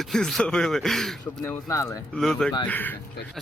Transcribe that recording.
Не зловили. Щоб не узнали. Не Ну так. узнають уже.